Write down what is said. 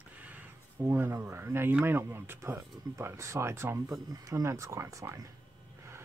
All in a row. Now you may not want to put both sides on, and that's quite fine.